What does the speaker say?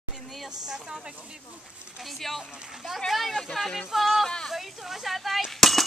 Tenir. Attention, reculez-vous. Attention. Attention, il va frapper fort. Il va lui trancher la tête.